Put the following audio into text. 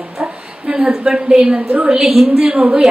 ಅಂತ. ನನ್ನ ಹಸ್ಬೆಂಡ್ ಏನಂದ್ರು, ಅಲ್ಲಿ ಹಿಂದೆ ನೋಡು.